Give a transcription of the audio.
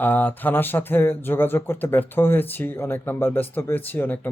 থানার সাথে যোগাযোগ করতে ব্যর্থ হয়েছি, অনেক নাম্বার ব্যস্ত পেয়েছি, অনেক।